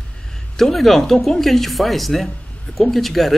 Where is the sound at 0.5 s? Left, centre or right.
Centre.